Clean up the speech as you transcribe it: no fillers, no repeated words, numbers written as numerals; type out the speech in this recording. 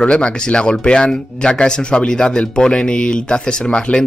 Problema, que si la golpean ya caes en su habilidad del polen y te hace ser más lento.